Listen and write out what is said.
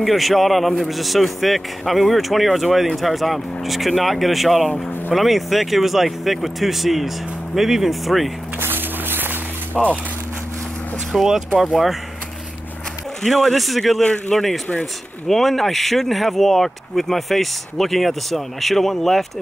Get a shot on them. It was just so thick. I mean, we were 20 yards away the entire time. Just could not get a shot on them. When I mean thick, it was like thick with 2 C's, maybe even 3. Oh, that's cool. That's barbed wire. You know what? This is a good learning experience. One, I shouldn't have walked with my face looking at the sun. I should have went left.